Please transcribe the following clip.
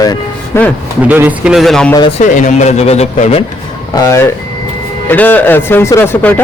হ্যাঁ, ভিডিওর স্ক্রিনে যে নাম্বার আছে এই নাম্বারে যোগাযোগ করবেন। আর এটা সেন্সর আছে কয়টা?